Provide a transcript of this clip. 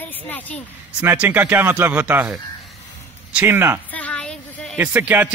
Snatching. Snatching का क्या मतलब होता है? छीनना। सर हाँ, एक दूसरे। इससे क्या?